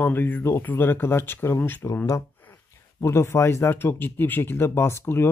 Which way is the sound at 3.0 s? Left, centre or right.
Left.